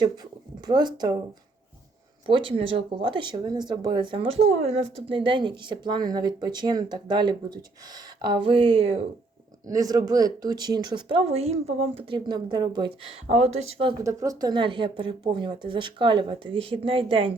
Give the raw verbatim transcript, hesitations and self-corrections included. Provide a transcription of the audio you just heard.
Щоб просто потім не жалкувати, що ви не зробили це. Можливо, на наступний день якісь плани на відпочинок і так далі будуть. А ви не зробили ту чи іншу справу, і їм вам потрібно буде робити. А от ось у вас буде просто енергія переповнювати, зашкалювати, вихідний день.